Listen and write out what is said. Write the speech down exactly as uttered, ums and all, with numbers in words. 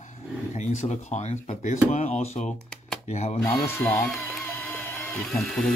You can insert the coins, but this one also, you have another slot. You can put